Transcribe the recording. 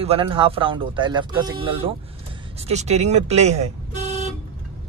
1.5 round होता है। Left का सिग्नल दो, इसके स्टीयरिंग में प्ले है।